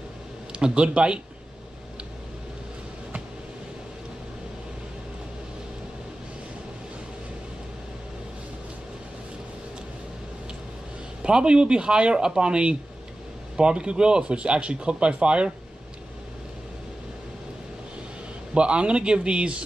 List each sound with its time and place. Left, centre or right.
0.5 s speech: right
11.2 s speech: right
18.5 s speech: right